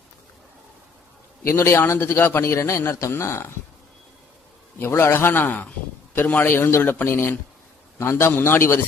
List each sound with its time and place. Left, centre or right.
1.4 s a man's voice: left
4.7 s a man's voice: left
6.4 s a man's voice: left